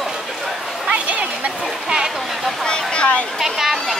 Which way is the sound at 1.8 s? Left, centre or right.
Centre.